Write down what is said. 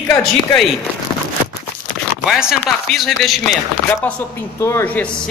Fica a dica aí. Vai assentar piso revestimento. Já passou pintor, GC,